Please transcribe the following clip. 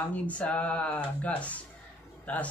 Hangin sa gas. Taas.